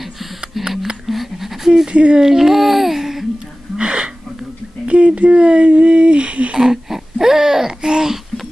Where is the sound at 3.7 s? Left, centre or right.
Right.